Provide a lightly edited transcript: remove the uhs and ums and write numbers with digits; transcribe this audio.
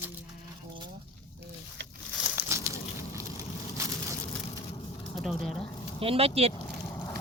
โอ้ เออ เอาดอกเดียวนะ เห็นบ่จิต